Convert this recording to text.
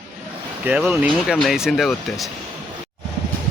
কেবল নিমু কেমন এই চিন্তা করতে আছে।